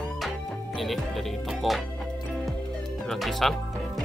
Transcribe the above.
Ini dari toko gratisan.